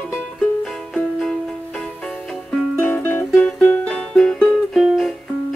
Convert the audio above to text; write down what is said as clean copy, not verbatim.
(no speech)